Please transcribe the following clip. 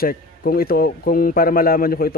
Check kung para malaman nyo kung ito.